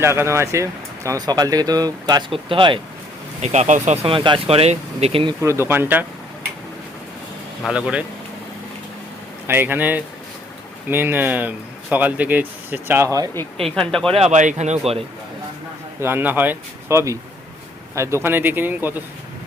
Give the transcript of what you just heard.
লাগানো আছে, কারণ সকাল থেকে তো কাজ করতে হয়। এই কাকাও সবসময় কাজ করে। দেখে নিন পুরো দোকানটা ভালো করে। আর এখানে মেন সকাল থেকে চা হয়, এইখানটা করে, আবার এখানেও করে, রান্না হয় সবই। আর দোকানে দেখে নিন কত।